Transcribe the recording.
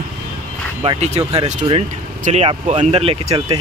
बाटी चोखा restaurant. चलिए आपको अंदर लेके चलते हैं।